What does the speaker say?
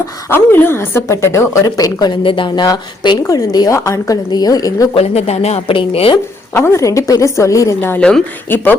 அவங்களும் ஆசைப்பட்டதோ ஒரு பெண் குழந்தை தானா, பெண் குழந்தையோ ஆண் குழந்தையோ எங்க குழந்தை தானே அப்படின்னு அவங்க ரெண்டு பேரும் சொல்லியிருந்தாலும் இப்போ.